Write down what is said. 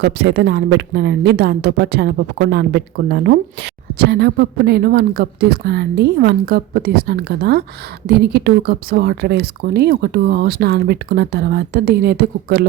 Cups అయితే నానబెట్టుకున్నానండి. దాంతోపాటు శనగపప్పు కూడా నానబెట్టుకున్నాను. శనగపప్పు నేను 1 కప్ తీసుకున్నానండి. 1 కప్ తీసుకున్నాను కదా, దీనికి 2 కప్స్ వాటర్ వేసుకొని ఒక 2 అవర్స్ నానబెట్టుకున్న తర్వాత దీని అయితే కుక్కర్లో